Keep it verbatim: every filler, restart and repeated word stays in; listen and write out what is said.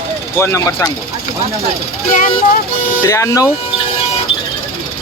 Phone number सांगू. त्र्याण्णव. त्र्याण्णव.